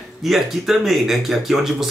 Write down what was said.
E aqui também, né? Que aqui é onde você